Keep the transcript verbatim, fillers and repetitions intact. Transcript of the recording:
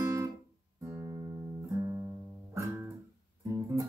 (no speech)